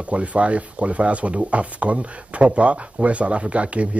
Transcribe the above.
Qualifiers for the AFCON proper, where South Africa came here.